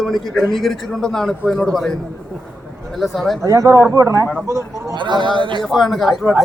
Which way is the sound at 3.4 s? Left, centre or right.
Right.